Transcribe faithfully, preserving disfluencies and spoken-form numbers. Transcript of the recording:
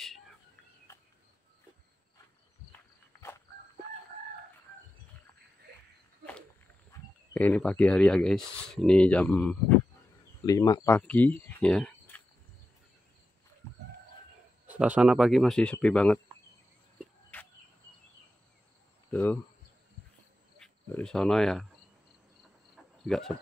Oke, ini pagi hari ya guys. Ini jam lima pagi ya. Suasana pagi masih sepi banget. Tuh. Dari sana ya juga sepi.